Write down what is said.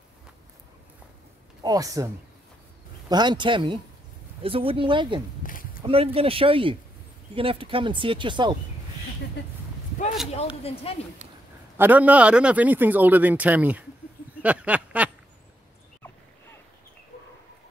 Awesome. Behind Tammy is a wooden wagon. I'm not even going to show you. You're going to have to come and see it yourself. It's probably older than Tammy. I don't know. I don't know if anything's older than Tammy.